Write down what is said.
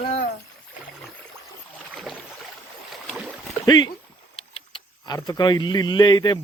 ಅರ್ಥಕ ಇಲ್ಲಿ ಇಲ್ಲೇ ಐತೆ.